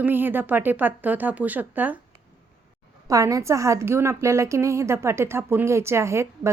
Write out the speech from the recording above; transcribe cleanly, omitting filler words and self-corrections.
तुम्ही हे धपाटे पातळ थापू शकता. पाण्याचा हात घेऊन आपल्याला की नाही हे धपाटे थापून घ्यायचे आहेत.